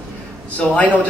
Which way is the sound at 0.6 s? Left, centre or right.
Left.